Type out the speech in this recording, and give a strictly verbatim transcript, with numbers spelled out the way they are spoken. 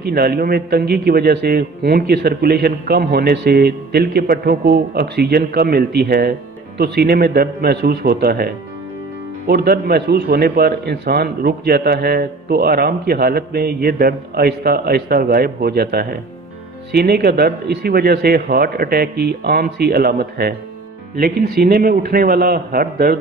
की नालियों में तंगी की वजह से खून की सर्कुलेशन कम होने से दिल के पट्ठों को ऑक्सीजन कम मिलती है तो सीने में दर्द महसूस होता है और दर्द महसूस होने पर इंसान रुक जाता है तो आराम की हालत में ये दर्द आहिस्ता आहिस्ता गायब हो जाता है। सीने का दर्द इसी वजह से हार्ट अटैक की आम सी अलामत है। लेकिन सीने में उठने वाला हर दर्द।